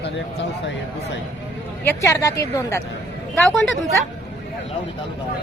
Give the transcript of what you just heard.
एक चौसा आहे, एक दुसरा आहे. एक चार दात, एक दोन दात. गाव कोणतं तुमचं? लावणी तालुका.